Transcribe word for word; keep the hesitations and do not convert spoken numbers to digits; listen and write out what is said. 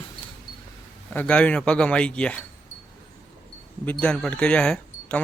આ ગાયોના પગમાં આવી ગયા, બિદાન પણ કર્યા છે.